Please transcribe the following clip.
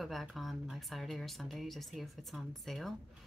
Go back on like Saturday or Sunday to see if it's on sale.